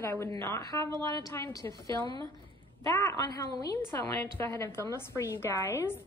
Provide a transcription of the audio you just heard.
I would not have a lot of time to film that on Halloween, so I wanted to go ahead and film this for you guys.